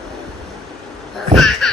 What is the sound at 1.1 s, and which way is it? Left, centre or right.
Babbling, centre.